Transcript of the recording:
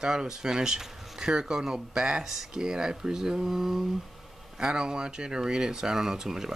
Thought it was finished. Kuroko no Basket, I presume. I don't watch it or read it, so I don't know too much about